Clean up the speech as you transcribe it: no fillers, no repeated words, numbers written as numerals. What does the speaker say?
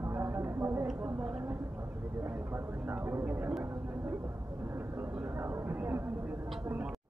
Jadi orang hebat, tahu. Kalau boleh tahu.